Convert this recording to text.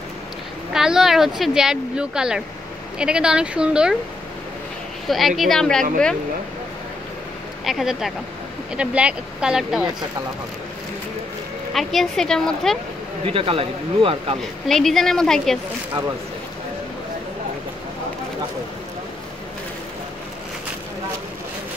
কালো আর হচ্ছে jet blue colour, এটা কিন্তু অনেক সুন্দর। তো একই দাম রাখবে 1000 টাকা। এটা ব্ল্যাক কালারটাও আছে। একটা কালার হবে। আর কি আছে এটার মধ্যে? দুইটা কালারই, ব্লু আর কালো। মানে এই ডিজাইনের মধ্যে আর কি আছে? আরো আছে। রাখো।